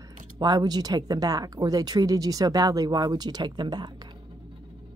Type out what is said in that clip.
Why would you take them back? Or they treated you so badly, why would you take them back?